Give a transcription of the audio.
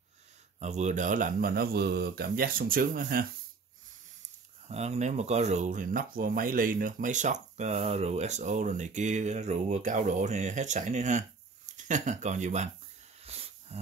Vừa đỡ lạnh mà nó vừa cảm giác sung sướng nữa ha. Đó, nếu mà có rượu thì nóc vô mấy ly nữa, mấy shot rượu XO rồi này kia, rượu cao độ thì hết sảy nữa ha. Còn gì bằng.